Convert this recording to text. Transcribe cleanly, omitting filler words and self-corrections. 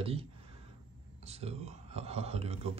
So how do I go?